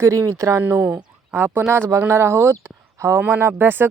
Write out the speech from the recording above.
मित्रांनो, आपण आज बघणार आहोत हवामान अभ्यासक.